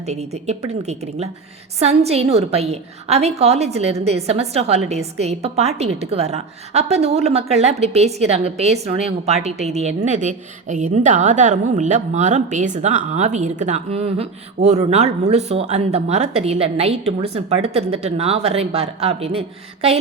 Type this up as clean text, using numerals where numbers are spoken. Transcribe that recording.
தெரியுது. எப்படின்னு கேட்குறீங்களா? சஞ்சய்னு ஒரு பையன், அவன் காலேஜில் இருந்து செமஸ்டர் ஹாலிடேஸ்க்கு இப்போ பாட்டி வீட்டுக்கு வர்றான். அப்போ இந்த ஊரில் மக்கள்லாம் இப்படி பேசிக்கிறாங்க. பேசினோடனே அவங்க பாட்டிகிட்ட, இது என்னது, எந்த ஆதாரமும் இல்லை, மரம் பேசுதான், ஆவி இருக்குதான். ஒரு நாள் முழுசும் அந்த மரத்தடியில் நைட்டு முழுசும் படுத்திருந்துட்டு நான் வர்றேன் பார் அப்படின்னு கையில்.